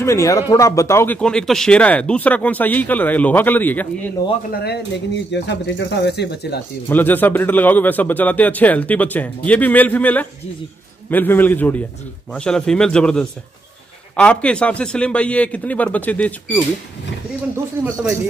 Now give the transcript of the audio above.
में नहीं आ रहा, थोड़ा आप बताओ कि कौन, एक तो शेरा है, दूसरा कौन सा, यही कलर है, लोहा कलर ही है क्या? ये लोहा कलर है, लेकिन ये जैसा ब्रीडर था वैसे ही बच्चे लाती है। मतलब जैसा ब्रीडर लगाओगे वैसा बच्चा लाते हैं, अच्छे हेल्थी बच्चे हैं। ये भी मेल फीमेल है? जी जी, मेल फीमेल की जोड़ी है। माशाल्लाह फीमेल जबरदस्त है। आपके हिसाब से सलीम भाई ये कितनी बार बच्चे दे चुकी होगी? तकरीबन दूसरी मरतबा दी।